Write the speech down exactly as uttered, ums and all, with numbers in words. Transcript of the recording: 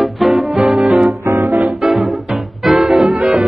(no speech)